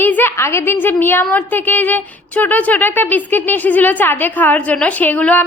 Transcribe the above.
এই যে আগের দিন যে মিয়ামোড় থেকে যে ছোট ছোট একটা বিস্কিট নিয়ে এসেছিলো চা দিয়ে খাওয়ার জন্য, সেগুলো।